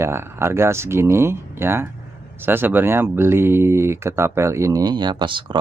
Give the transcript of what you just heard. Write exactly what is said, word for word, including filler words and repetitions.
Ya, harga segini ya. Saya sebenarnya beli ketapel ini ya pas scroll.